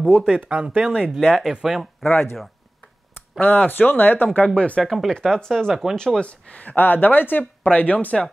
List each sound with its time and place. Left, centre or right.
0.2 s speech: right
1.2 s speech: centre
2.0 s speech: centre
3.3 s speech: left
4.6 s speech: left
4.8 s speech: centre
5.1 s speech: centre; by 8.2 s left